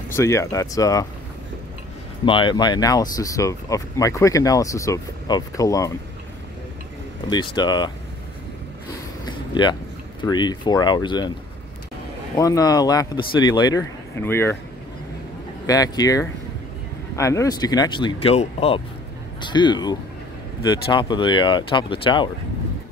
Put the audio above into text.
So yeah, that's my analysis of my quick analysis of Cologne. At least, yeah, 3-4 hours in. One lap of the city later, and we are back here. I noticed you can actually go up to the top of the tower.